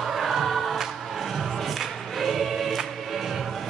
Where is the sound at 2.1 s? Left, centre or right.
Centre.